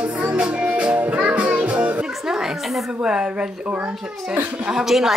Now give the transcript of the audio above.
Looks nice. I never wear red or orange lipstick. I have Jean.